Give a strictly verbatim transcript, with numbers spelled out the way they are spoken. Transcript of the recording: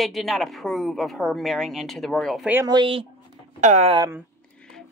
They did not approve of her marrying into the royal family. Um,